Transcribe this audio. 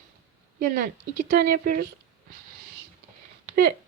Yeniden iki tane yapıyoruz. Ve